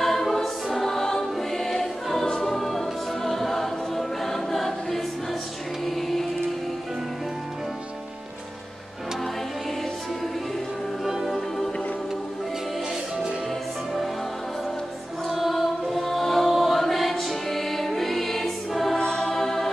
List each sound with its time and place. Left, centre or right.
0.0 s choir: centre
2.4 s music: centre
11.1 s music: centre
15.2 s choir: centre
18.9 s choir: centre
19.2 s music: centre